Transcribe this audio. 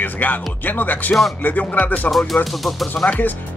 Arriesgado, lleno de acción, le dio un gran desarrollo a estos dos personajes.